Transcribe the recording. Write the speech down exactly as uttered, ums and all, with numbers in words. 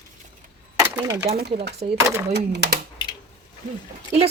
ಏನು geometry box ಇರ್ಲಿ ಬಿಡು. ಅಯ್ಯೋ. ಇಲ್ಲ.